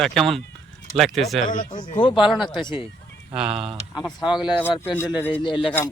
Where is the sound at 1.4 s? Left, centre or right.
Left.